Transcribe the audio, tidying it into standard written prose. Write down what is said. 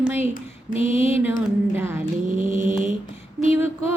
నేనుండాలి నీవు.